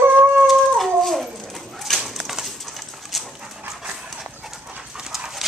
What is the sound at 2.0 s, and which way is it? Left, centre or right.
Bird, centre.